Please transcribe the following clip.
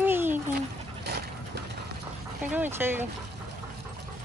Me. I doing so.